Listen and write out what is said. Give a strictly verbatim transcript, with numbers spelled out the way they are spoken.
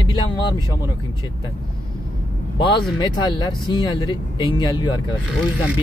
Bilen varmış amına koyayım chatten. Bazı metaller sinyalleri engelliyor arkadaşlar. O yüzden.